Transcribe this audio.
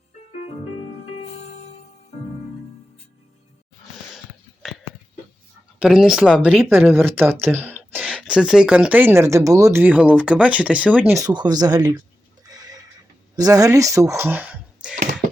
Принесла брі перевертати. Це цей контейнер, де було дві головки. Бачите, сьогодні сухо взагалі. Взагалі сухо.